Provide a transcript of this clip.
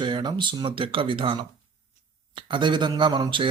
చేయడం సున్నత్ యొక్క విధానం. అదేవిధంగా మనం.